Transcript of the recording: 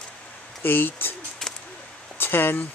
8, 10.